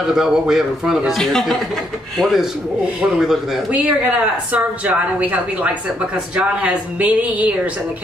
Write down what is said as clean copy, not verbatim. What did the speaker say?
About what we have in front of us here. What are we looking at? We are going to serve John, and we hope he likes it because John has many years in the